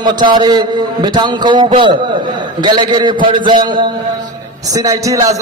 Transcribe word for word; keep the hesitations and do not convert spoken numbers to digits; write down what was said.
बसुमतारी बिथांखौबो गेलेगिरिफोरजों सिनायथि।